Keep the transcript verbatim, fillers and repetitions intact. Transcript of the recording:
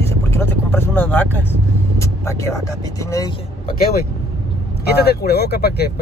Dice, ¿por qué no te compras unas vacas? ¿Para qué vacas, Pitín? Le dije. ¿Para qué, güey? Quítate Ah. el cubreboca para que...